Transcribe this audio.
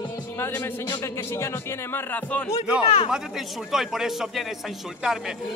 Mi madre me enseñó que el que chilla no tiene más razón. No, tu madre te insultó y por eso vienes a insultarme.